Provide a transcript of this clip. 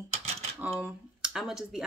I'm gonna just be